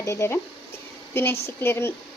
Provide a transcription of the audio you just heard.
Ederim. Güneşliklerim.